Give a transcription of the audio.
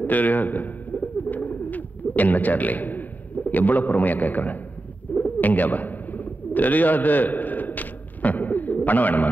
தெரியாது. என்ன சார்லி, எவ்வளவு பொறுமையா கேட்கறேன். எங்க அவ? தெரியாது. பணம் வேணுமா?